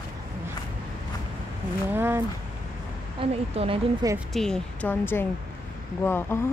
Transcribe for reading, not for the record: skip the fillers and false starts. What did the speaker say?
Ayan. Ano ito? 1950. Chongjeng. Gua. Oh.